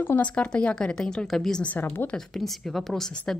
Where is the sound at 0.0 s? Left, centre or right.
Left; by 1.6 s centre.